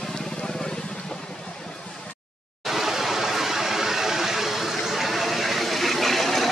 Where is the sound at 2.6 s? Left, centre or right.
Centre.